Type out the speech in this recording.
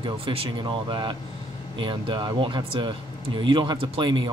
go fishing and all that. And I won't have to, you know, you don't have to play me.